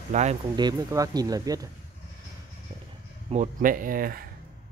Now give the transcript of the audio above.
Lá em không đếm, các bác nhìn là biết rồi. Một mẹ.